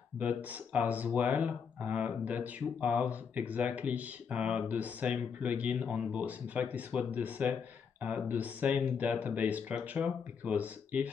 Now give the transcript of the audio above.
But as well that you have exactly the same plugin on both. In fact, it's what they say, the same database structure, because if